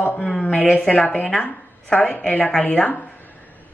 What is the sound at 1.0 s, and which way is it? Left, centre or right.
A woman's voice, left.